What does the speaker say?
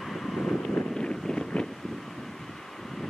(no speech)